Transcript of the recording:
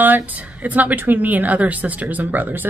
It's not between me and other sisters and brothers.